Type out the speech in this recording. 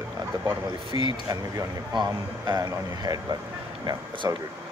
At the bottom of your feet and maybe on your palm and on your head, but no, it's all good.